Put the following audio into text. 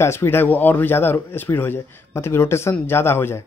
Speed है वो और भी ज़्यादा स्पीड हो जाए, मतलब कि रोटेशन ज़्यादा हो जाए।